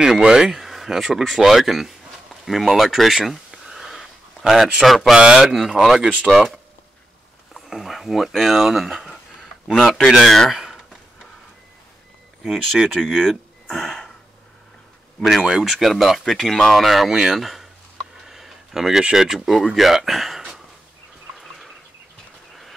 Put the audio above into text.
Anyway, that's what it looks like, and me and my electrician, I had it certified and all that good stuff. Went down and went out through there. Can't see it too good. But anyway, we just got about a 15 mile an hour wind. I'm gonna show you what we got.